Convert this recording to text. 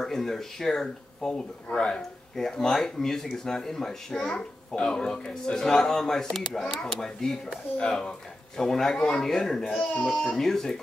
In their shared folder. Right. Okay, my music is not in my shared folder. Oh, okay. So it's not on my C drive, it's on my D drive. Oh, okay. So when I go on the internet to look for music,